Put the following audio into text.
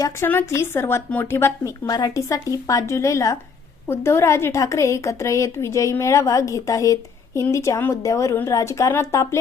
या क्षणाची सर्वात मोठी बातमी मराठीसाठी 5 जुलैला उद्धवराज ठाकरे एकत्र येत विजयी मेळावा घेत आहेत. हिंदीच्या मुद्द्यावरून राजकारणात तापले.